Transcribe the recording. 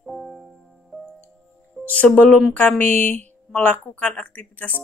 Sebelum kami melakukan aktivitas.